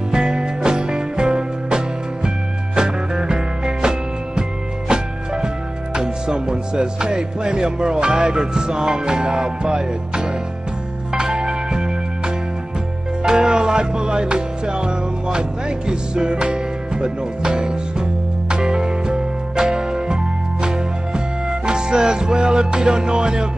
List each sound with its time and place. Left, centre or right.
0.1 s music: right
11.3 s music: right
13.2 s music: right